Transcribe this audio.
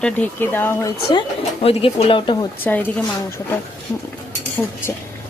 ঢেকে দেওয়া হয়েছে, ওইদিকে পোলাওটা হচ্ছে আর এদিকে মাংসটা হচ্ছে।